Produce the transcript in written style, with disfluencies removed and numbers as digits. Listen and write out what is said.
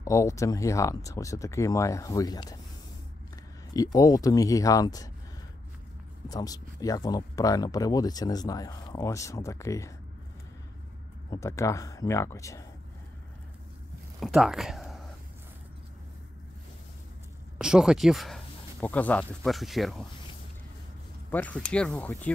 Олтем Гігант. Ось такий має вигляд. І Олтем Гігант. Там, як воно правильно переводиться, не знаю. Ось отакий. Отака м'якоть. Так. Що хотів показати в першу чергу? В першу чергу хотів.